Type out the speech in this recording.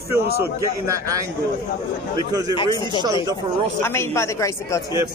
Films for getting that angle because it really showed the ferocity. I mean, by the grace of God. Yeah.